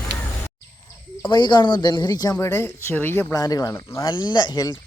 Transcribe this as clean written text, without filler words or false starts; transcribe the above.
അപ്പോൾ ഈ കാണുന്ന ഡൽഹരി ചാമ്പയുടെ ചെറിയ പ്ലാന്റുകളാണ്. നല്ല ഹെൽത്തി.